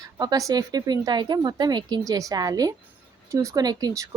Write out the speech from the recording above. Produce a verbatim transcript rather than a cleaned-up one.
ఒక సేఫ్టీ పిన్తో అయితే మొత్తం ఎక్కించేసేయాలి. చూసుకొని ఎక్కించుకో.